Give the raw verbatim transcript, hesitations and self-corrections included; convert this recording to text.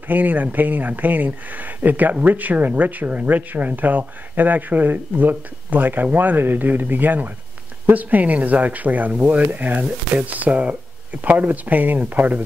Painting on painting on painting, it got richer and richer and richer until it actually looked like I wanted it to do to begin with. This painting is actually on wood, and it's uh, part of its painting and part of